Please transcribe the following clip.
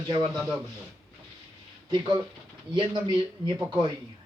Działa na dobrze. Tylko jedno mnie niepokoi.